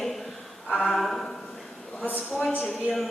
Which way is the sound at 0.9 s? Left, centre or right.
Centre.